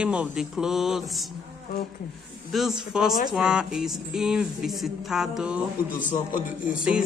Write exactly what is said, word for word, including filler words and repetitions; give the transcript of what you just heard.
Name of the clothes. Okay. This first one is Invisitado. This.